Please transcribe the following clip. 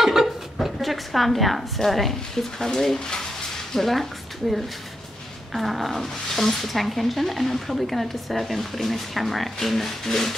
Frederick's calmed down, so he's probably relaxed with Thomas the Tank Engine, and I'm probably going to disturb him putting this camera in the